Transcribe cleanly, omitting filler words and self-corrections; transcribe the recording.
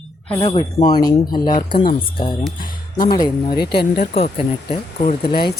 Hello, good morning, എല്ലാവർക്കും നമസ്കാരം. നമ്മൾ ഇന്നൊരു ടെൻഡർ കോക്കനട്ട് കൂടുതലായി.